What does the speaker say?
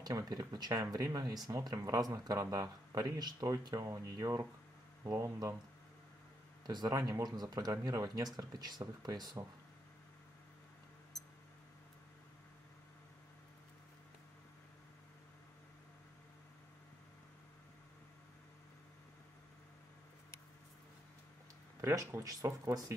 Мы переключаем время и смотрим в разных городах. Париж, Токио, Нью-Йорк, Лондон. То есть заранее можно запрограммировать несколько часовых поясов. Пряжка у часов классическая.